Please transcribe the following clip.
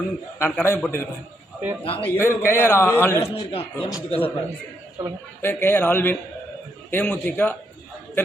நான் கடமைப்பட்டிருக்கிறேன். பேர் KR Alvin. சொல்லுங்கள். பேர் KR Alvin, தேமுதிக.